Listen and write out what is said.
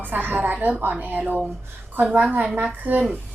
สหรัฐเริ่มอ่อนแอลง คนว่างงานมากขึ้น